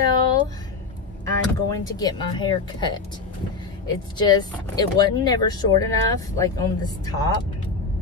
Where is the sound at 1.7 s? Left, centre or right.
Centre.